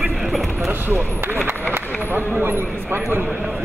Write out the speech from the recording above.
Хорошо. Спокойненько, спокойненько.